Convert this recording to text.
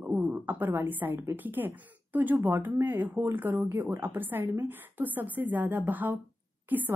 अपर वाली साइड पे, ठीक है। तो जो बॉटम में होल करोगे और अपर साइड में, तो सबसे ज़्यादा बहाव किस